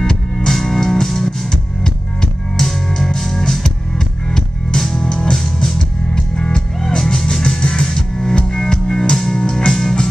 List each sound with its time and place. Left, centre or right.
0.0 s music: centre